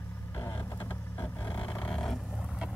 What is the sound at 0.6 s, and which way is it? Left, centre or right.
Vehicle, left.